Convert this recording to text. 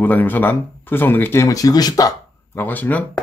다니면서 난 풀성능의 게임을 즐기고 싶다 라고 하시면.